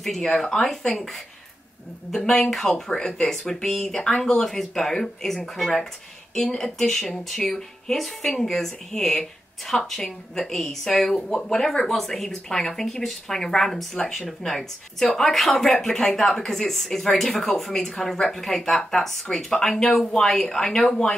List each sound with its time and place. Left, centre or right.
0.0 s a woman's voice: centre
13.9 s a woman's voice: centre
14.2 s a woman's voice: centre